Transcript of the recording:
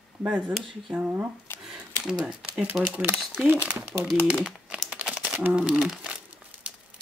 Bezel si chiamano, vabbè. E poi questi, un po' di